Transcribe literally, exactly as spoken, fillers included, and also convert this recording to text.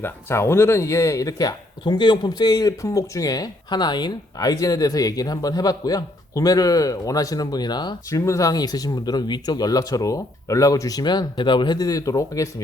자, 오늘은 이게 이렇게 동계용품 세일 품목 중에 하나인 아이젠에 대해서 얘기를 한번 해봤고요. 구매를 원하시는 분이나 질문사항이 있으신 분들은 위쪽 연락처로 연락을 주시면 대답을 해드리도록 하겠습니다.